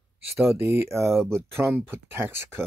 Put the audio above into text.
Study of Trump tax cut.